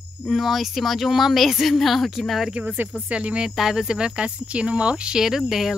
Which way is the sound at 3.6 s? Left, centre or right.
Centre.